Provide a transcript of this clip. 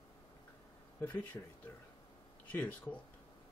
Refrigerator. Kylskåp.